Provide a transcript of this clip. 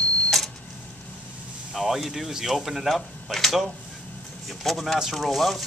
Now all you do is you open it up like so, you pull the master roll out,